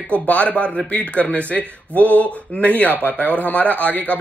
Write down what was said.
को बार बार रिपीट करने से वो नहीं आ पाता है और हमारा आगे का।